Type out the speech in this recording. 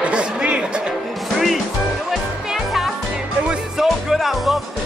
Sweet. Sweet. It was fantastic. It was so good, I loved it.